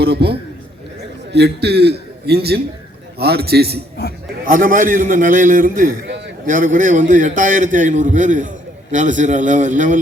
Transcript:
போகிறப்போ 8 engine 6 chassis அந்த மாதிரி இருந்த நிலையிலேருந்து ஏறக்குறைய வந்து 8500 பேர் வேலை செய்கிற லெவலில்.